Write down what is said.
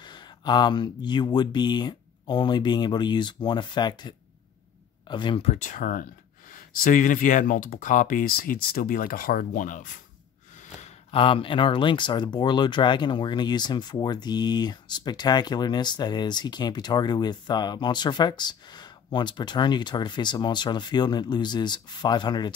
You would be only being able to use one effect of him per turn. So even if you had multiple copies, he'd still be like a hard one of. And our links are the Borreload Dragon, and we're going to use him for the spectacularness. That is, he can't be targeted with monster effects. Once per turn, you can target a face-up monster on the field, and it loses 500.